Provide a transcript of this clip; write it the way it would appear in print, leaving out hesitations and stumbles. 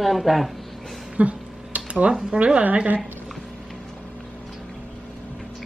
Ăn tràn. Ủa, con liếu là hả trời?